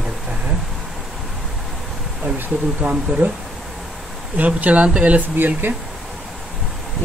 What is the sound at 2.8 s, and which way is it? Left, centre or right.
Speech, right.